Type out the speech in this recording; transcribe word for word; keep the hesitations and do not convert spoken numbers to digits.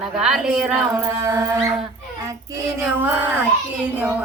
ಗಾಲಿ ರಾವಣ. ಅಕ್ಕಿ ನೆವ್ವ ಅಕ್ಕಿ ನೆವ್ವ.